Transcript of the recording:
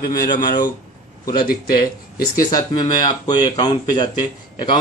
पे मेरा मारो पूरा दिखते हैं। इसके साथ में मैं आपको अकाउंट पे जाते हैं। अकाउंट।